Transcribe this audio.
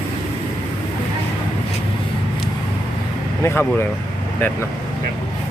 อันนี้คาบูอะไรวะแดดเนาะ